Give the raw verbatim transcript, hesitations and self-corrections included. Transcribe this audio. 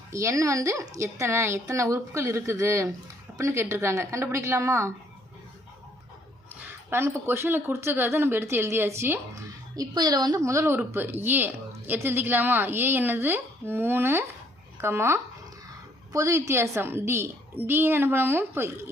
என் வந்து எத்தனை எத்தனை உறுப்புகள் இருக்குது அப்படின்னு கேட்டிருக்காங்க. கண்டுபிடிக்கலாமா? பாருங்க, இப்போ கொஷினில் கொடுத்துருக்கிறத நம்ம எடுத்து எழுதியாச்சு. இப்போ இதில் வந்து முதல் உறுப்பு ஏ எடுத்து எழுதிக்கலாமா? ஏ என்னது? மூணு கமா பொது வித்தியாசம் டி. டி என்ன பண்ணுவோம்? இப்போ.